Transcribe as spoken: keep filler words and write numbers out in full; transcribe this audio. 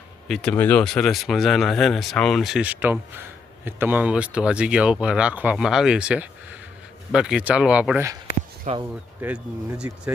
એ તમે જો, સરસ મજાના છે ને સાઉન્ડ સિસ્ટમ, એ તમામ વસ્તુ આ જગ્યા ઉપર રાખવામાં આવી છે. બાકી ચાલો, આપણે સાવ સ્ટેજ નજીક જઈએ.